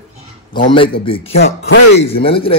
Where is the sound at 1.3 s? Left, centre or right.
Left.